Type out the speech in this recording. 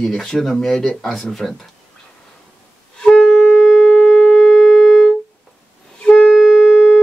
Direcciono mi aire hacia el frente.